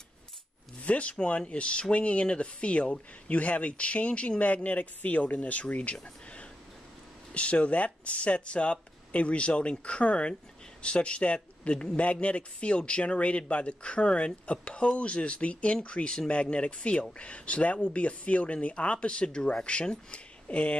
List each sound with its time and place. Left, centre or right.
0.8 s speech: left
7.3 s speech: left